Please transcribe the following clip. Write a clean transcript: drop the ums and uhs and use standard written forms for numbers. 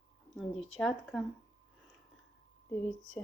Дівчатка, дивіться.